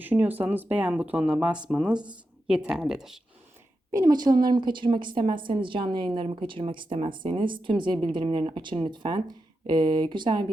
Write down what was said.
Düşünüyorsanız beğen butonuna basmanız yeterlidir. Benim açılımlarımı kaçırmak istemezseniz, canlı yayınlarımı kaçırmak istemezseniz tüm zil bildirimlerini açın lütfen. Güzel bir